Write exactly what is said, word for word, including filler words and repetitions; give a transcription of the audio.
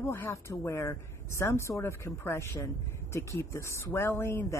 Will have to wear some sort of compression to keep the swelling, the